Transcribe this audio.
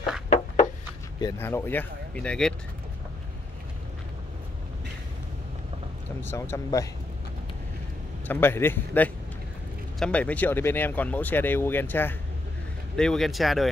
Biển Hà Nội nhá, Vinagate. 160, 170. 170 đi, đây. 170 triệu thì bên em còn mẫu xe Daewoo Gentra. Daewoo Gentra đời.